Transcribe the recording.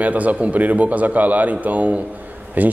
Metas a cumprir e bocas a calar, então a gente